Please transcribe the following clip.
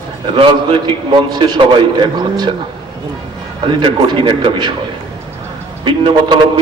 রাজনৈতিক মঞ্চে সবাই এক হচ্ছে না, আর এটা কঠিন একটা বিষয়। ভিন্ন মতাবলম্বী।